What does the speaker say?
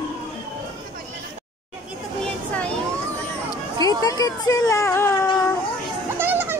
Nakita ko yan sa'yo. Kita-kits sila. Oh.